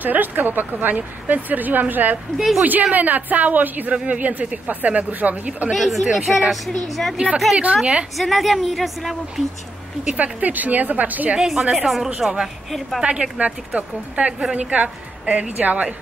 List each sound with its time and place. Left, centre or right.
0.0 s speech: right
2.3 s speech: centre
2.6 s speech: right
3.9 s a woman's voice: right
5.7 s a woman's voice: centre
7.2 s a woman's voice: right
8.2 s a woman's voice: centre
10.1 s speech: right
11.3 s speech: centre
13.0 s a woman's voice: right